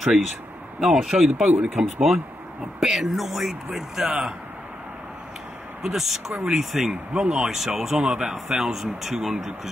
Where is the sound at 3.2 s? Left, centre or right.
Centre.